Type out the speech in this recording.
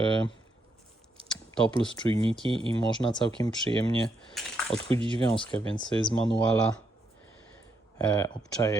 To plus czujniki i można całkiem przyjemnie odchudzić wiązkę, więc z manuala obczaję.